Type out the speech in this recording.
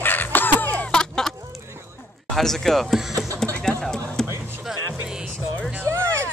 How does it go? Are you napping the stars? Yes!